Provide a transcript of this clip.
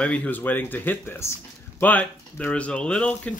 Maybe he was waiting to hit this. But there is a little